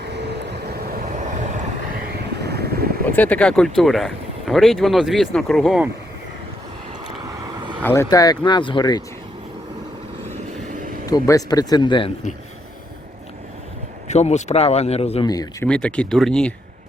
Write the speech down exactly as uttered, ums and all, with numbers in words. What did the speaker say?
Оце така культура. Горить воно, звісно, кругом. Але так, як нас горить, то безпрецедентно. В чому справа, не розумію. Чи ми такі дурні?